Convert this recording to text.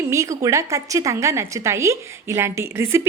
మీకు కూడా ఖచ్చితంగా నచ్చుతాయి. ఇలాంటి రెసిపీ.